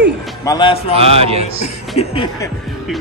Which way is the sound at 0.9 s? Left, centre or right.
Centre.